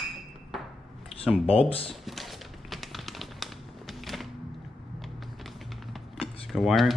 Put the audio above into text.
Some bulbs. It's like a wiring